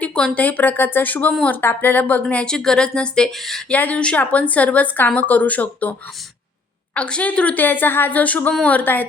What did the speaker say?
कोणत्याही प्रकारचा शुभ मुहूर्त आपल्याला बघण्याची गरज नसते. या दिवशी आपण सर्वच कामं करू शकतो. अक्षय तृतीयाचा हा जो शुभ मुहूर्त आहे.